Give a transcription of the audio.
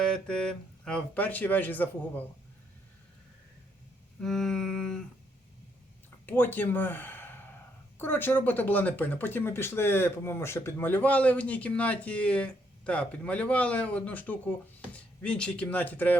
А в першій вежі зафугував. Потім, коротше, робота була непильна. Потім ми пішли, по-моєму, ще підмалювали в одній кімнаті. Так, підмалювали одну штуку. В іншій кімнаті треба.